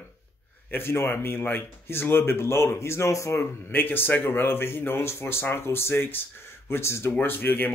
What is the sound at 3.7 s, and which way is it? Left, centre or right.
Speech, left.